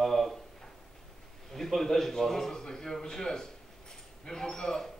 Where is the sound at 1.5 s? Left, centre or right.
Centre.